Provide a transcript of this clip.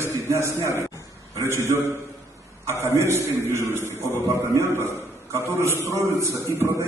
Дня сняли. Речь идет о коммерческой недвижимости, об апартаментах, которые строятся и продаются.